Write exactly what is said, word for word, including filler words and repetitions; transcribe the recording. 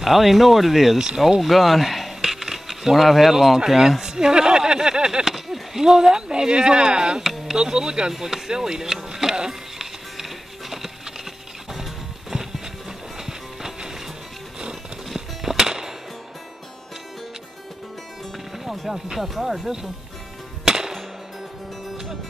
I don't even know what it is. It's an old gun. One I've had a long time. Yeah, really. Blow that baby's yeah. away. Those little guns look silly now. A long time since I fired this one.